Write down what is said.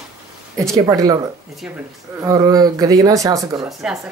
HK Patil ಅವರು. HK Patil. ಅವರು ಗದಗಿನ ಶಾಸಕರು. ಶಾಸಕ.